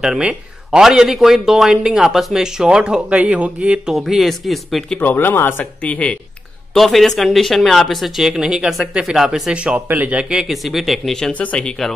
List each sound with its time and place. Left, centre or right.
0.2 s a man's voice: centre
3.9 s speech: centre
5.0 s speech: left
5.9 s speech: left
6.7 s speech: centre
8.2 s a man's voice: centre
9.8 s speech: right
10.5 s speech: centre
11.1 s speech: centre
11.3 s speech: left